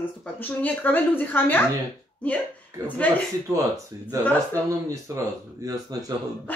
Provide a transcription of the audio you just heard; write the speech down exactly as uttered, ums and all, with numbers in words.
Наступает? Потому что мне, когда люди хамят. Нет. Нет? У тебя От ситуации, да, в основном не сразу. Я сначала.